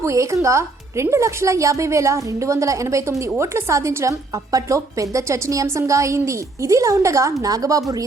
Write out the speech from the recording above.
ఏకంగా 2,50,289 ఓట్లు సాధించడం అప్పట్లో పెద్ద చర్చనీయాంశంగా అయింది. ఇదిలా ఉండగా నాగబాబు.